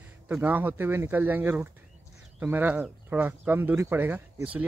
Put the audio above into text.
तो गांव होते हुए निकल जाएंगे रूट, तो मेरा थोड़ा कम दूरी पड़ेगा, इसलिए।